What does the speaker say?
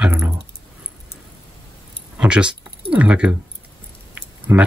I don't know. Or just like a